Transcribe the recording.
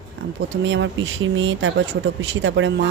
প্রথমেই আমার পিসির মেয়ে, তারপর ছোটো পিসি, তারপরে মা।